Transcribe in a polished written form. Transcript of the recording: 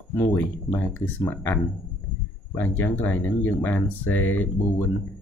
1 បាទ គឺស្មើ n។ បាទ អញ្ចឹងកន្លែងហ្នឹងយើងបាន C4។